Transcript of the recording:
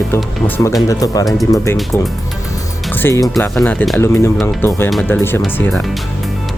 Ito, mas maganda to para hindi mabengkong. Kasi yung plaka natin, aluminum lang to, kaya madali siya masira.